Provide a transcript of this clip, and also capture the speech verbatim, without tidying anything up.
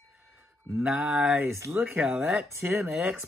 Nice. Look how that ten X